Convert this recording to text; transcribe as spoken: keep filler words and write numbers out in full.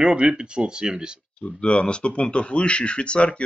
две пятьсот семьдесят. Да, на сто пунктов выше. Швейцарки.